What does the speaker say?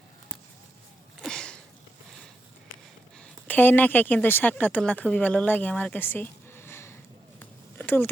খাই না খাই কিন্তু শাকটা তোলা খুবই ভালো লাগে আমার কাছে। তুলতে।